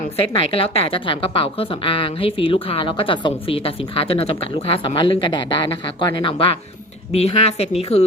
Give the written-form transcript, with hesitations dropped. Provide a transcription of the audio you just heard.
เซตไหนก็แล้วแต่จะแถมกระเป๋าเครื่องสำอางให้ฟรีลูกค้าแล้วก็จัดส่งฟรีแต่สินค้าจำนวนจำกัดลูกค้าสามารถเลือกกันแดดได้นะคะ ก็แนะนำว่า B5 เซตนี้คือ